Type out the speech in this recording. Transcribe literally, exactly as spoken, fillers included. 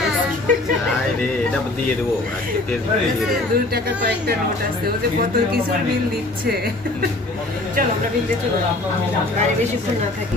আয় রে, এটা দিয়ে দেবো আজকে ফেসবুকে দিয়ে দেবো। দুই টাকা কয়েকটা নোট আছে, ও যে কত কিছুর বিল দিচ্ছে। চলো আমরা বিল দিয়ে চলো, গাড়ি বেশিক্ষণ না থাকি।